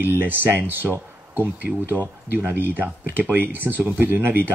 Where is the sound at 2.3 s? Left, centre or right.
Right.